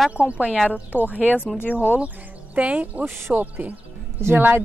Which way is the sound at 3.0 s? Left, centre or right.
Right.